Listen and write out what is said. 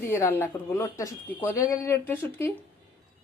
দিয়ে রান্না করবো। লোট্টা শুটকি করে গেলে লোট্টা শুটকি।